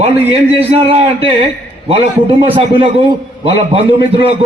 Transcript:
వాళ్ళు ఏం చేసినారా అంటే వాళ్ళ కుటుంబ సభ్యులకు, వాళ్ళ బంధుమిత్రులకు.